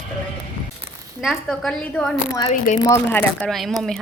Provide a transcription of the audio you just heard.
નાસ્તો કરી લીધો અને હું આવી ગઈ મગ હારા કરવા. મમ્મી.